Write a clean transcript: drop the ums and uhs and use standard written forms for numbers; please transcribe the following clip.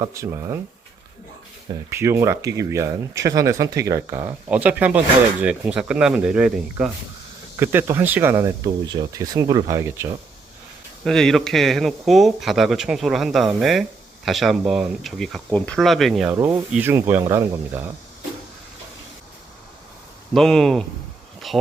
아깝지만 비용을 아끼기 위한 최선의 선택이랄까. 어차피 한 번 더 이제 공사 끝나면 내려야 되니까 그때 또 1시간 안에 또 이제 어떻게 승부를 봐야겠죠. 이제 이렇게 해놓고 바닥을 청소를 한 다음에 다시 한번 저기 갖고 온 플라베니아로 이중 보양을 하는 겁니다. 너무 더